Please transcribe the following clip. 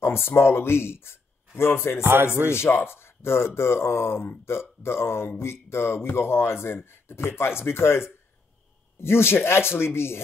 Smaller leagues. You know what I'm saying? The Seven City Sharks, the We Go Hards and the Pit Fights, because you should actually be